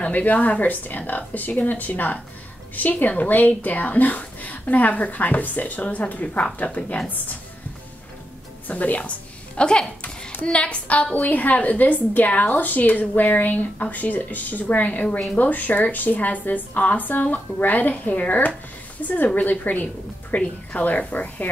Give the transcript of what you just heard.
Maybe I'll have her stand up. Is she gonna, she not? She can lay down. I'm gonna have her kind of sit. She'll just have to be propped up against somebody else. Okay, next up we have this gal. She is wearing, oh, she's wearing a rainbow shirt. She has this awesome red hair. This is a really pretty, pretty color for hair.